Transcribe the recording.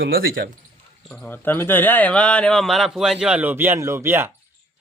નથી ચાવી. ઓહો, તમે તો રહ્યા એવા ને એવા મારા ફુવા જેવા લોભિયા ને લોભિયા.